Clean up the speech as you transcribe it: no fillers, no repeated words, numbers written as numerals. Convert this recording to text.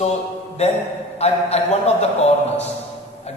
So then at one of the corners,